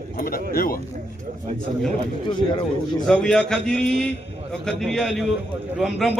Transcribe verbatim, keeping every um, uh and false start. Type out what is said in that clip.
Ewa. Zawiya Kadiri Kadiria liyo mrambo.